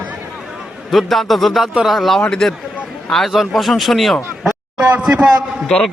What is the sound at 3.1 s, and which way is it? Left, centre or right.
A man's voice, centre.